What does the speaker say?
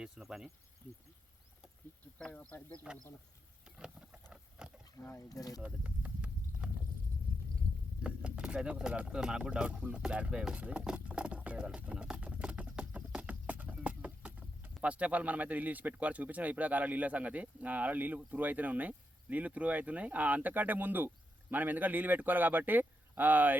చేస్తున్న పని. పైప్ పెట్టి కలపాలి. అయితే ఒకసారి కలుపుకుందాం, మనకు కూడా doubt full clarify అయిపోతుంది. ఒకసారి కలుపుకుందాం. First of all మనం అయితే నీళ్ళు ఇచ్చి పెట్టుకోవాలి. చూపించిన ఇప్పుడు అలా నీళ్ళ సంగతి. అలా నీళ్ళు త్రూ అయితేనే ఉన్నాయి, నీళ్ళు త్రూ అవుతున్నాయి. అంతకంటే ముందు మనం ఎందుకంటే నీళ్ళు పెట్టుకోవాలి కాబట్టి.